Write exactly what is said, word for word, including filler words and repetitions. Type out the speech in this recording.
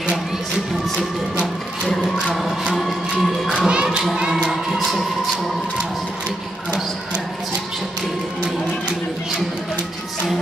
Drop it, zip unzip it, lock it, fill it, call it, find it, view it, code it, jam, unlock it, surf it, scroll it, pause it, click it, cross it, crack it, switch, update it, name it, read it, tune it, print it, scan.